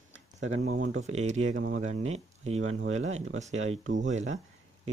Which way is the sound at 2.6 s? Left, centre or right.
Right.